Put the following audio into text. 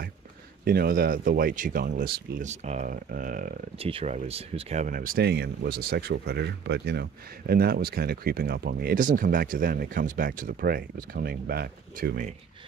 You know, the white Qigong teacher whose cabin I was staying in was a sexual predator, but you know, and that was kind of creeping up on me. It doesn't come back to them, it comes back to the prey. It was coming back to me.